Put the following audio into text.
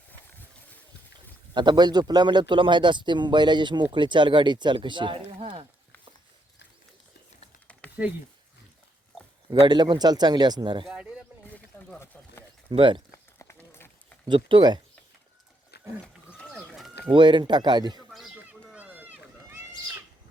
आता बैल झोपला म्हणजे तुला माहित असते बैलाची अशी मोकळी चाल, गाडी चाल कशी. गाडी हा शेगी. गाडीला पण चाल चांगली असणार आहे. गाडीला पण हे जोरात चालते गाडी. बर, झोपतो काय? वैरण टाका आधी.